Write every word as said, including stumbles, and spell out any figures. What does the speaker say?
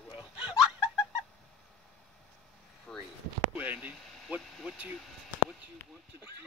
Well. Free. Andy, what what do you what do you want to do?